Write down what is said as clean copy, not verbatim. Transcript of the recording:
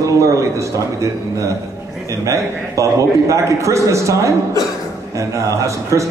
A little early this time. We did it in May, but we'll be back at Christmas time and have some Christmas.